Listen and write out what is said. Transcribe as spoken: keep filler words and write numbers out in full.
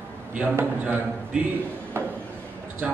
Yang menjadi.